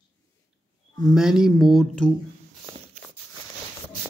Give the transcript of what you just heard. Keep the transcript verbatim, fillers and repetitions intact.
Many more to.